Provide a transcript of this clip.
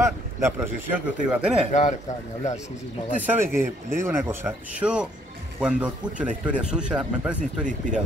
La proyección que usted iba a tener. Claro, ni hablar, sí, Usted sabe que, le digo una cosa, yo cuando escucho la historia suya, me parece una historia inspiradora.